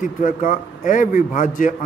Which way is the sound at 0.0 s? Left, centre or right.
Left.